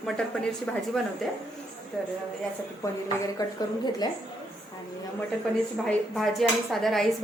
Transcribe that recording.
मटर पनीरची भाजी बनवते. तर यासाठी पनीर वगैरे कट करून घेतलं आहे आणि मटर पनीरची भाजी आणि साधा राईस.